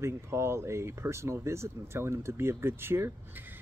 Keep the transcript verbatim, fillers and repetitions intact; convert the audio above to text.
Paul a personal visit and telling him to be of good cheer.